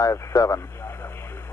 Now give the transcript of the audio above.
7.